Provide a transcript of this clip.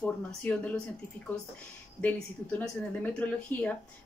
Formación de los científicos del Instituto Nacional de Metrología.